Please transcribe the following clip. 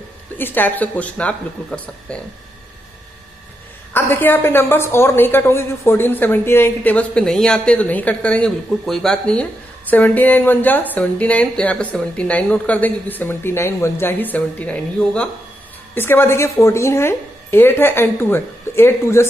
तो इस टाइप से क्वेश्चन आप बिल्कुल कर सकते हैं। अब देखिए यहाँ पे नंबर्स और नहीं कट होंगे क्योंकि 14 79 के टेबल्स पे नहीं आते तो नहीं कट करेंगे, बिल्कुल कोई बात नहीं है। 79 1 जा 79, तो यहाँ पे 79 नोट कर देंगे क्योंकि 79 1 जा ही 79 ही होगा। इसके बाद देखिए 14 है, 8 है एंड 2 है, तो 8 2 जा।